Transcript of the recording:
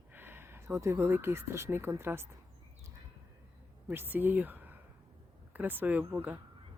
От і великий страшний контраст між цією красою Бога.